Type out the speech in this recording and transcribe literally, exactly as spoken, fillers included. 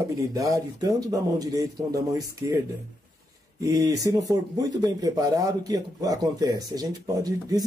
Habilidade tanto da mão direita como da mão esquerda. E se não for muito bem preparado, o que acontece? A gente pode desistir.